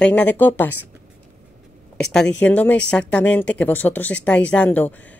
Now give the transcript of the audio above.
Reina de Copas está diciéndome exactamente que vosotros estáis dando